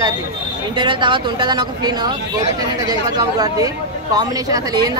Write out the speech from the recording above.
Interval తర్వాత ఉంటుందని ఒక సీన్ గోపిచంద్ ఇంకా జగపతి బాబు గారిది కాంబినేషన్ అసలు ఏంది.